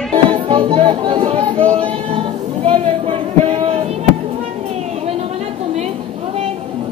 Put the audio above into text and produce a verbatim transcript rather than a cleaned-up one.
Bueno, van a comer.